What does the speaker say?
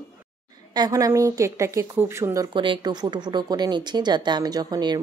এখন আমি কেকটাকে খুব সুন্দর করে একটু ফুটো ফুটো করে নিচ্ছি, যাতে আমি যখন এর